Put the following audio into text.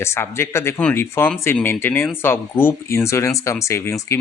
সাবজেক্টটা দেখুন, Reforms in maintenance of group insurance cum savings scheme।